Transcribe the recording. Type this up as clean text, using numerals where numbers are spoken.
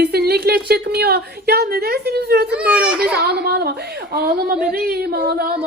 Kesinlikle çıkmıyor. Ya neden senin suratın böyle oldu? Neyse, ağlama ağlama. Ağlama bebeğim, ağlama.